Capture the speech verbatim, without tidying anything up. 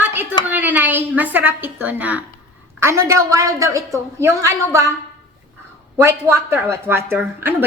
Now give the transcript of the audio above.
At ito, mga nanay, masarap ito na, ano daw, wild daw ito. Yung ano ba? White water, white water. Ano ba?